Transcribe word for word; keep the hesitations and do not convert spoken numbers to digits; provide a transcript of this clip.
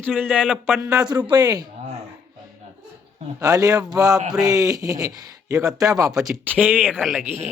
चुलीला जायला पन्नास रुपये. हा, पन्नास. अरे बापरे, हे का त्या बापाची ठेव आहे का लगे?